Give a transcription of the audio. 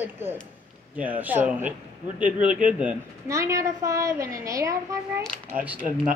Good. Yeah, so it did really good then. 9 out of 5 and an 8 out of 5, right?